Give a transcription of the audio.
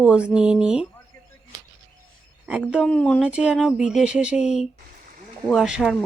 Pose নিয়ে নিয়ে একদম মনে হচ্ছে যেন বিদেশে সেই কুয়াশার।